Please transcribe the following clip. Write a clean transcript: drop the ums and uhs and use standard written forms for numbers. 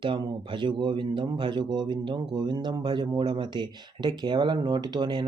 భజ గోవిందం భజ గోవిందం గోవిందం భజ మూఢమతే అంటే కేవలం నోటితోనేనా?